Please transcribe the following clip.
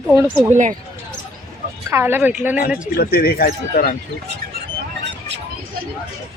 तोंड फुगलंय, खायला भेटलं नाही ना. तिला ते रे खायचं तर आणखी.